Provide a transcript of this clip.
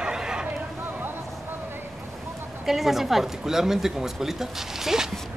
¿Qué les hace falta? Particularmente como escuelita. ¿Sí?